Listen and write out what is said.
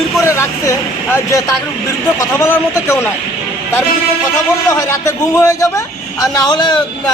করে রাখছে যে তার বিরুদ্ধে কথা বলার মতো কেউ নাই। তার বিরুদ্ধে কথা বললে হয় রাতে গুম হয়ে যাবে, আর না হলে।